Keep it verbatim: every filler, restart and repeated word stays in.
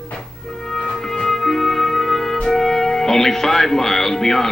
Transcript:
Only five miles beyond.